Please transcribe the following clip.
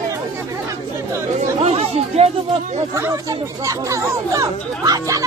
Ay kişi, gedib.